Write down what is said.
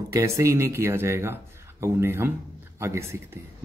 कैसे इन्हें किया जाएगा अब उन्हें हम आगे सीखते हैं।